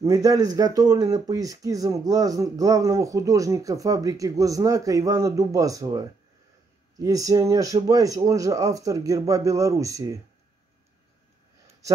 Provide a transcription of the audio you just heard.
Медаль изготовлена по эскизам главного художника фабрики Гознака Ивана Дубасова. Если я не ошибаюсь, он же автор герба Белоруссии.